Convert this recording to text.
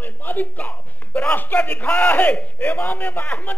मालिक का रास्ता दिखाया है, इमाम अहमद।